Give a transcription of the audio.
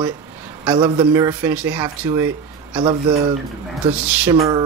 I love the mirror finish they have to it. I love the shimmer.